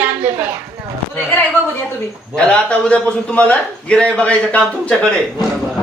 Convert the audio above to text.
आणले तर. उद्या गिऱ्हाईक बघू द्या तुम्ही. त्याला आता उद्यापासून तुम्हाला गिराई बघायचं काम तुमच्याकडे. बरं.